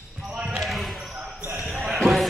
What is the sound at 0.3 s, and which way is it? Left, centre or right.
Basketball bounce, right.